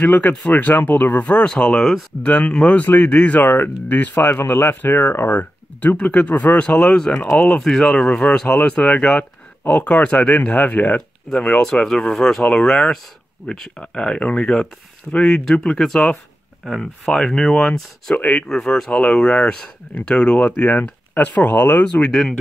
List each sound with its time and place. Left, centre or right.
0.0 s speech: left
1.2 s speech: left
2.2 s speech: left
4.3 s a man's voice: left
7.6 s speech: centre; by 11.0 s left
11.4 s speech: centre
18.1 s speech: left
18.5 s speech: centre; by 21.8 s left
21.8 s speech: centre